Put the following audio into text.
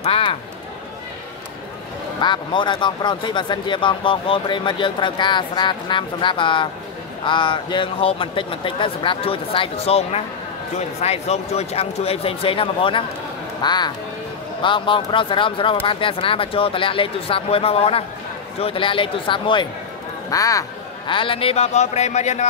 បាទ ប្រម៉ូទឲ្យបងប្រុសបន្តិច បើសិនជាបងប្អូនប្រិយមិត្តយើងត្រូវការស្រាថ្នាំសម្រាប់យើងហូបបន្តិចបន្តិចទៅ សម្រាប់ជួយសរសៃសសងណា ជួយសរសៃសសង ជួយឆ្អឹង ជួយអីផ្សេងផ្សេងណាបងប្អូនណា។ បាទ បងប្រុសសរមសរមបានទស្សនា បាទ ចូលតម្លាក់លេខទូរស័ព្ទមួយមកបងណា ជួយតម្លាក់លេខទូរស័ព្ទមួយ។ បាទ ឥឡូវនេះបងប្អូនប្រិយមិត្តយើង។